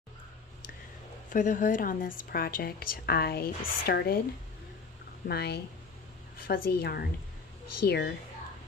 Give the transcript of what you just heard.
For the hood on this project, I started my fuzzy yarn here.